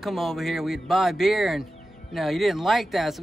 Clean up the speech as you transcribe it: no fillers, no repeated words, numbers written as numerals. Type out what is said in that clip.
Come over here, we'd buy beer, and you know, you didn't like that, so